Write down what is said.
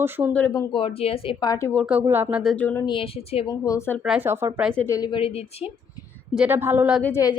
সুন্দর এবং গর্জিয়াস এই পার্টি বোরকাগুলো আপনাদের জন্য নিয়ে এসেছি এবং wholesale price, offer প্রাইসে ডেলিভারি দিচ্ছি। যেটা ভালো লাগে যে।